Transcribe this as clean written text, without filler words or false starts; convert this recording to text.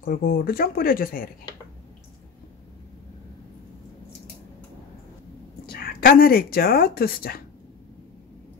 골고루 좀 뿌려주세요. 이렇게. 자, 까나리 액젓 2수저.